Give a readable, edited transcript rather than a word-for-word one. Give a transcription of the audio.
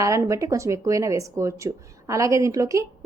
కారాన్ని బట్టి కొంచెం ఎక్కువైనా వేసుకోవచ్చు. అలాగే దీంట్లోకి